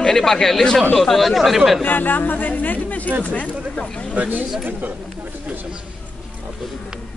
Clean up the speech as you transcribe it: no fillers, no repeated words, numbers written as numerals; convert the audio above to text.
Δεν υπάρχει άλλη λύση, αυτό το περιμένουμε. Ναι, αλλά άμα δεν είναι έτοιμες, έτοιμες. Εντάξει, τώρα.